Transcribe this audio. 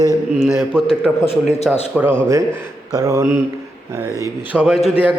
প্রত্যেকটা ফসলই চাষ করা হবে, কারণ সবাই যদি এক।